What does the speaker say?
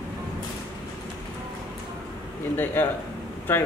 In the